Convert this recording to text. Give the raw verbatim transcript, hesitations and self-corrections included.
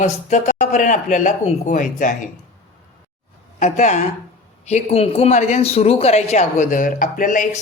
मस्तकापर्यंत आपल्याला कुंकू व्हायचं आहे. आता हे कुंकुमार्जन सुरू करायच्या अगोदर आपल्याला एक.